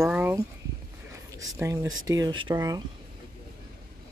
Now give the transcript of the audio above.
Straw, stainless steel straw.